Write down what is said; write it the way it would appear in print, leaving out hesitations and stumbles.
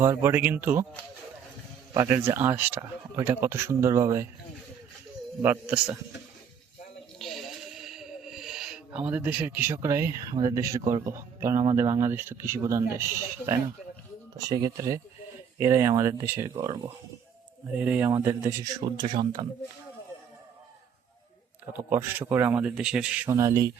হওয়ার পরে কিন্তু পাটের যে আঁশটা ওইটা কত সুন্দরভাবে বাড়তেছে। আমাদের দেশের কৃষকরাই আমাদের দেশের গর্ব, কারণ আমাদের বাংলাদেশ তো কৃষি প্রধান দেশ, তাই না? তো সেক্ষেত্রে এরাই আমাদের দেশের গর্ব, আর এরাই আমাদের দেশের সূর্য সন্তান। কত কষ্ট করে আমাদের দেশের সোনালী।